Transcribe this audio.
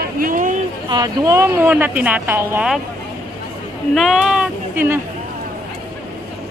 Yung Duomo na tinatawag na.